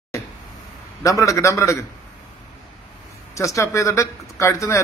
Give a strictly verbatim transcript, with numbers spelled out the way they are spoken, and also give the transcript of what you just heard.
Dumbbell എടുക്ക്, dumbbell എടുക്ക്. Chest up ചെയ്തിട്ട് കഴുത്ത് നേരെ.